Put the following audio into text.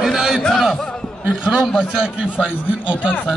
Ин ай тараф Икром бачае ки Файздин отат.